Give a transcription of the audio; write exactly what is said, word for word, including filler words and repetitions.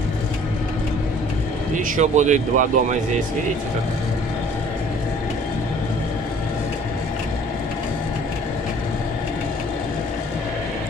Еще будут два дома здесь, видите как?